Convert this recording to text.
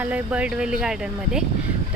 आलो आहे बर्डवेली गार्डनमध्ये.